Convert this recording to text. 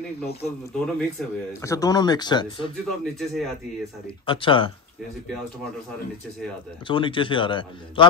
Local दोनों mix है भैया। अच्छा, दोनों मिक्स है। सब्जी तो अब नीचे से ही आती है ये सारी। अच्छा। जैसे प्याज टमाटर सारे नीचे से ही आता है। अच्छा, वो नीचे से आ रहा है। तो।